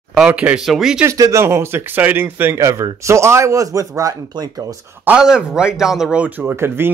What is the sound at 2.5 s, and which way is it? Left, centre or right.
Speech, right.